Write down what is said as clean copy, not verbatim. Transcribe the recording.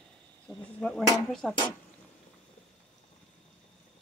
So this is what we're having for supper.